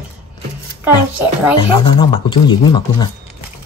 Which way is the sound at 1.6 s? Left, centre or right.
Centre.